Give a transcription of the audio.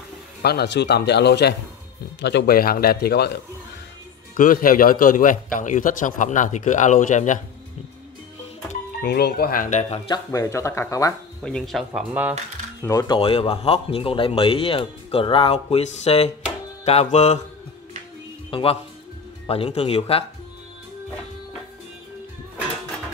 Bác nào sưu tầm thì alo cho em. Nói chung về hàng đẹp thì các bác cứ theo dõi kênh của em, cần yêu thích sản phẩm nào thì cứ alo cho em nha. Luôn luôn có hàng đẹp, hàng chắc về cho tất cả các bác với những sản phẩm nổi trội và hot, những con đẩy Mỹ, Crown, QC, Cover vân vân và những thương hiệu khác.